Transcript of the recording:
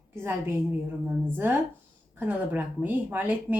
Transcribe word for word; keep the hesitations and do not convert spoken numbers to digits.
Güzel beğeni ve yorumlarınızı kanala bırakmayı ihmal etmeyin.